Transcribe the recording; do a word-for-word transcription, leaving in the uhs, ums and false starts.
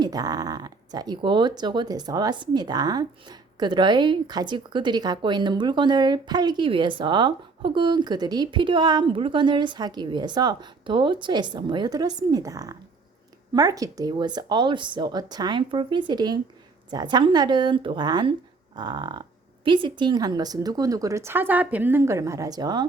자, 이곳저곳에서 왔습니다. 그들의 가지고 그들이 갖고 있는 물건을 팔기 위해서 혹은 그들이 필요한 물건을 사기 위해서 도처에서 모여들었습니다. Market Day was also a time for visiting. 자, 장날은 또한 어, visiting 하는 것은 누구누구를 찾아뵙는 걸 말하죠.